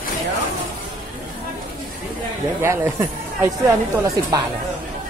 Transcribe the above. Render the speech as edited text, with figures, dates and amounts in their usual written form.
เยอะแยะเลย ไอเสื้อนี่ตัวละ10 บาทเหรอ?